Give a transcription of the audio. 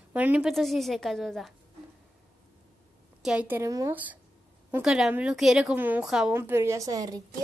Bueno, no importa si se cayó ya. Que ahí tenemos un caramelo que era como un jabón, pero ya se derritió.